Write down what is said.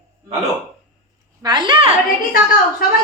ভালো। ভালো। রেডি, তাকাও সবাই।